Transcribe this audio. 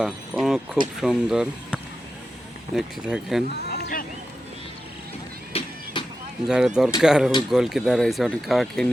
খুব সুন্দর, দেখতে থাকেন। যারা দরকার গোলকি দাঁড়াইছে অনেক কাকে।